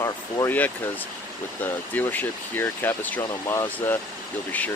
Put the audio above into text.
For you, because with the dealership here, Capistrano Mazda, you'll be sure